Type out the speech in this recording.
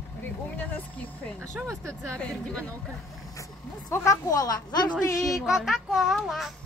У меня носки Фенди. А що у вас тут за пердімонокль? Кока-кола. Завжди Кока-кола.